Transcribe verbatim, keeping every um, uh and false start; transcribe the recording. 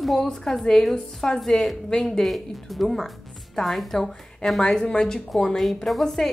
Bolos caseiros, fazer, vender e tudo mais, tá? Então é mais uma dicona aí pra você.